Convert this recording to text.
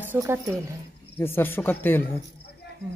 सरसों का तेल है। ये सरसों का तेल है।